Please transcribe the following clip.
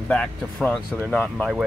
Back to front so they're not in my way.